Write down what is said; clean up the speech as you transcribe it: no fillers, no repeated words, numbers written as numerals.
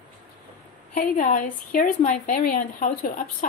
Hey guys, here is my variant how to upcycle.